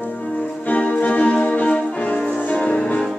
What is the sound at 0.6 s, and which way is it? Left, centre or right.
Music, left.